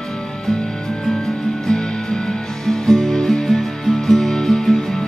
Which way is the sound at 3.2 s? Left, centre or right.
Centre.